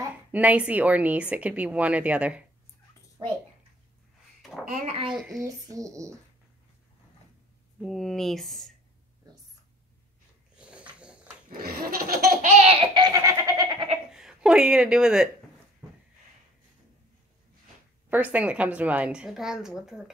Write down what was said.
Nice or niece. It could be one or the other. Wait. N-I-E-C-E. Niece. What are you going to do with it? First thing that comes to mind. Depends what the